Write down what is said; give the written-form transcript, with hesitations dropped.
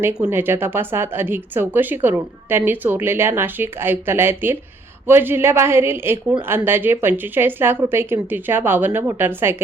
गुन्ह्याच्या तपासात अधिक चौकशी करून त्यांनी चोरलेल्या नाशिक आयुक्तालयातील व जिल्ह्याबाहेरील एकूण अंदाजे 45 लाख रुपये किमतीच्या 52 मोटारसायकल.